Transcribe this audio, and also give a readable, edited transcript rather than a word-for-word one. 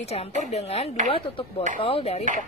Dicampur dengan 2 tutup botol dari.